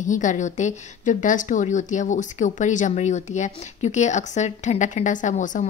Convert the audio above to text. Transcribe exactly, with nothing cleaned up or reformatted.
नहीं कर रहे होते, जो डस्ट हो रही होती है वो उसके ऊपर ही जम रही होती है, क्योंकि अक्सर ठंडा ठंडा सा मौसम।